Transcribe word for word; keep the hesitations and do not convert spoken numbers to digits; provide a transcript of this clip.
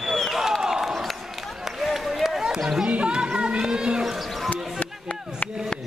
David, un minuto veintisiete.